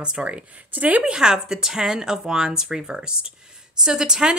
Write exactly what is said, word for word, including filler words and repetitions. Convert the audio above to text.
Story. Today we have the Ten of Wands reversed. So the Ten